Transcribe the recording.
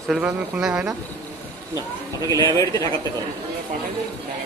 Ceruloplasmin খুলনায় হয় না? না, আপনাকে ল্যাবরেটরিতে ঢাকাতে করেন।